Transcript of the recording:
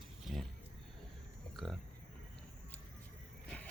예. 그러니까.